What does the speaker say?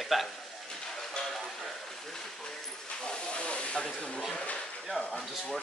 Back. How things going, Lucian? Yeah, I'm just working.